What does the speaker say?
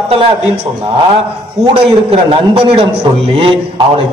பத்தல அப்படின்னு சொன்னா கூட இருக்கிற நண்பனிடம் சொல்லி அவனை.